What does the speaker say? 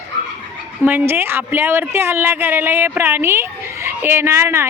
म्हणजे आपल्यावरती हल्ला करायला हे प्राणी येणार नाही.